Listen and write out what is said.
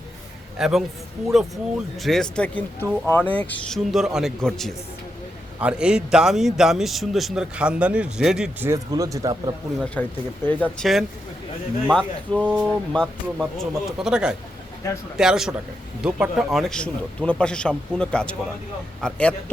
এবং পুরো ফুল ড্রেসটা কিন্তু অনেক সুন্দর, অনেক গর্জিয়াস। আর এই দামি দামি সুন্দর সুন্দর খানদানি রেডি ড্রেসগুলো যেটা আপনারা পূর্ণিমা শাড়ি থেকে পেয়ে যাচ্ছেন মাত্র মাত্র মাত্র মাত্র কত টাকায়? 1300 টাকায়। দোপাট্টা অনেক সুন্দর, দুনো পাশে সম্পূর্ণ কাজ করা। আর এত।